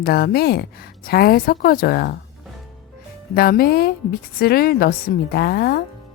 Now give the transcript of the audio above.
다음에 잘 섞어줘요. 그 다음에 믹스를 넣습니다.